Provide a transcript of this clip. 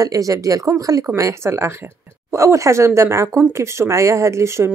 الإعجاب ديالكم، خليكم معايا حتى الأخير. وأول حاجة نبدا معكم كيف شفتوا معايا هاد les chemises.